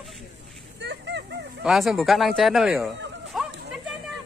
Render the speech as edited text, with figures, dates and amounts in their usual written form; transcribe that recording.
Langsung buka nang channel yo. Oh, ke channel.